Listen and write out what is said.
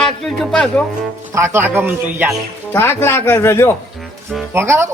થાકી ગયો પાછો. થાક લાગે મને તો યાર. થાક લાગે છે, લ્યો. વગાડો.